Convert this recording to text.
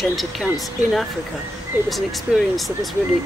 Tented camps in Africa. It was an experience that was really